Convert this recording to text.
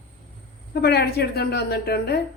അപ്പോൾ അടിച്ചെടുത്തോണ്ട് വന്നിട്ടുണ്ട്.